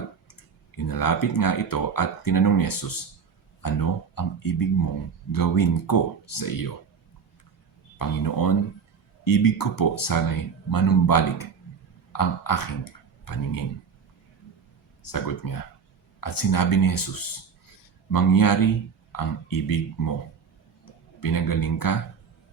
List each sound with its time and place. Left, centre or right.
0.9 s speech: left
7.9 s speech: left
15.0 s speech: left
21.2 s speech: left